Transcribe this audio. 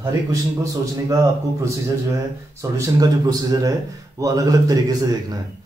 हर एक क्वेश्चन को सोचने का आपको प्रोसीजर जो है, सॉल्यूशन का जो प्रोसीजर है वो अलग अलग तरीके से देखना है।